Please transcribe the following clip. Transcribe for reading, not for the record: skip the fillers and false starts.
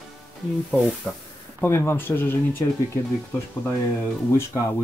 I połówka. Powiem Wam szczerze, że nie cierpię, kiedy ktoś podaje łyżka.